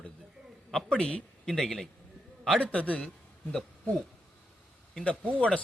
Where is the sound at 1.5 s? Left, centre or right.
Centre.